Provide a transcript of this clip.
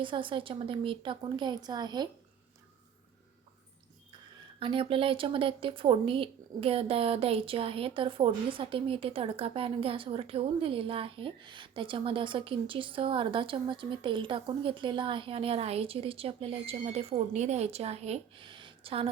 असं याच्यामध्ये मीठ टाकून घ्यायचं आहे आणि आपल्याला याच्यामध्ये ते फोडणी द्यायची आहे. तर फोडणीसाठी मी इथे तडका पॅन गॅसवर ठेवून दिलेला आहे. त्याच्यामध्ये असं किंचितसं अर्धा चम्मच मी तेल टाकून घेतलेलं आहे आणि राई जिरीची आपल्याला याच्यामध्ये फोडणी द्यायची आहे. छान.